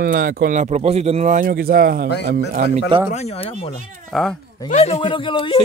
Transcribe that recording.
Con los propósitos de nuevo año quizás a mitad. Para el otro año hagámosla. Ah. Ay, lo bueno que lo dije.